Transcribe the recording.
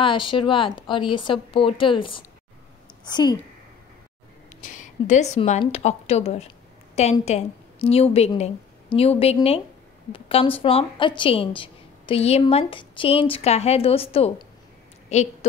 आशीर्वाद और ये सब portals. See, this month October 10/10, new beginning. New beginning comes from a change. तो ये मंथ चेंज का है दोस्तों। एक तो।